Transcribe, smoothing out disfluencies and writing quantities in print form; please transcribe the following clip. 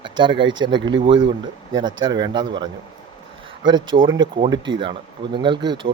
അച്ചാർ കഴിച്ച് എന്റെ കിളി പോയത് കൊണ്ട് ഞാൻ അച്ചാർ വേണ്ടാന്ന് പറഞ്ഞു. അവരെ ചോറിന്റെ ക്വാണ്ടിറ്റി ഇതാണ്. അപ്പോൾ നിങ്ങൾക്ക് ചോറ്.